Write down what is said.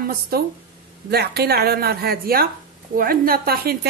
حمصتو بالعقيله على نار هادية، وعندنا طحين.